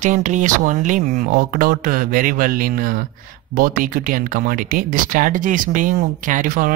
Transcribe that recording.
Entry is only worked out very well in both equity and commodity. The strategy is being carried forward.